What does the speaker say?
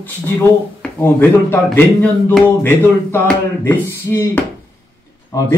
취지로 몇 월달, 몇 년도, 몇 월달, 몇 시, 몇